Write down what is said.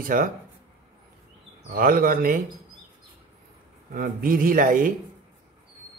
छ। हल गर्ने विधिलाई।